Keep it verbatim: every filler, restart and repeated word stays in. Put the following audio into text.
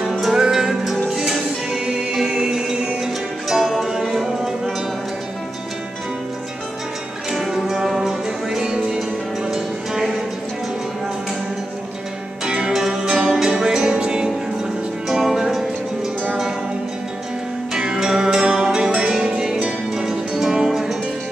Learn to see all your life. You were only waiting for this moment to arrive. You were only waiting for this moment to arrive. You were only waiting for this moment.